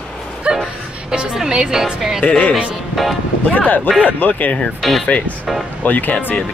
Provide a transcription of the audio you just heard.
It's just an amazing experience. It is. Look at that. Look at that look in your face. Well, you can't see it.